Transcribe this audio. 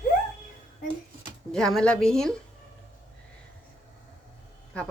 ঝামেলাবিহীন। ভাপা।